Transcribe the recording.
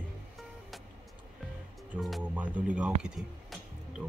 जो मालदोली गांव की थी। तो।